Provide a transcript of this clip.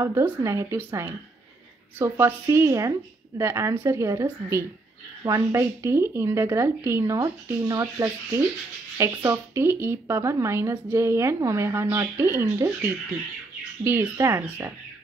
Have this negative sign. So for Cn, the answer here is B. 1 by t integral t naught t naught plus t x of t e power minus jn omega naught t into dt. B is the answer.